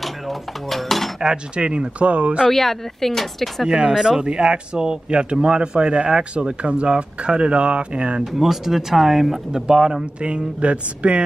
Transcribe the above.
Middle for agitating the clothes. Oh yeah, the thing that sticks up in the middle. So the axle, you have to modify the axle that comes off, cut it off, and most of the time the bottom thing that spins.